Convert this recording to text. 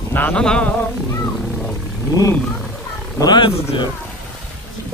На-на-на. Нравится тебе?